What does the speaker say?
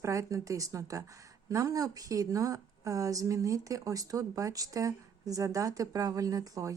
Спрайт натиснуто. Нам необхідно змінити ось тут, бачите, задати правильне тло.